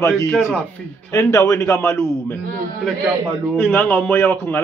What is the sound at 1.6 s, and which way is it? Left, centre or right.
Speech, left.